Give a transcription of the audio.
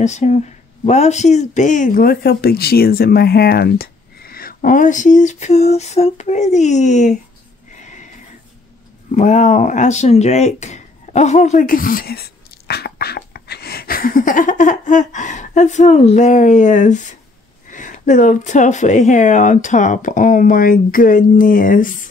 Wow, she's big. Look how big she is in my hand. Oh, she's so pretty. Wow, Ashlyn Drake. Oh, look at this. That's hilarious. Little tuft of hair on top. Oh my goodness.